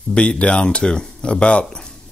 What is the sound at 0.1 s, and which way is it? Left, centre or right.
Speech, left.